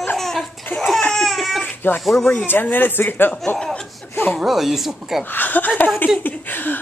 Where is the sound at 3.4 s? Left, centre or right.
Centre.